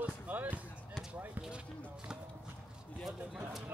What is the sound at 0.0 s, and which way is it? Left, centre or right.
Basketball bounce, right.